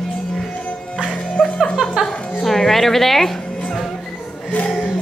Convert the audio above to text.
All right, right over there.